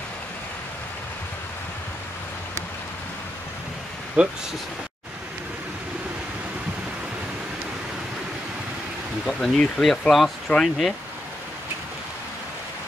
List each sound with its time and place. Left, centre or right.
4.2 s speech: right
9.4 s speech: centre